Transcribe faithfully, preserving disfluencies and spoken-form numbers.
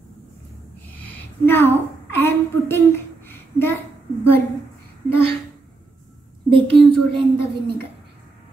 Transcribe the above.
Now I am putting the bulb, the baking soda and the vinegar.